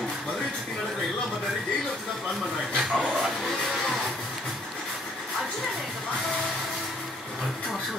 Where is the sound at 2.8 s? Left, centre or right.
Centre.